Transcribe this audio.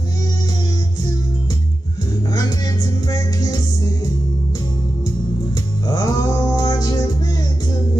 I need to make you see. Oh, what you mean to me.